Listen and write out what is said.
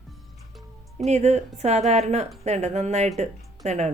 ഇനി ഇത് സാധാരണ വേണ്ട നന്നായിട്ട് വേണ്ട.